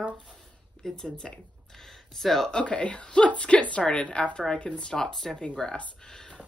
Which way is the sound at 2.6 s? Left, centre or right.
Left.